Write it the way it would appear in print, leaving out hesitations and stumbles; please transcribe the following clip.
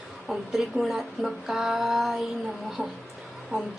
ઓમ ત્રિગુણાત્મકાય નમઃ. ઓમ.